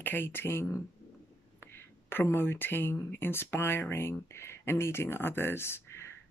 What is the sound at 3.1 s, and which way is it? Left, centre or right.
Speech, left.